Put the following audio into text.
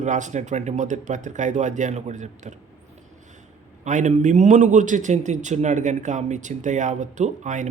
రాసినటువంటి మొదటి పత్రిక 5వ అధ్యాయంలో కూడా చెప్తారు. ఆయన మిమ్మును గురించి చింతించున్నాడు కనుక మీ చింత యావత్తు ఆయన.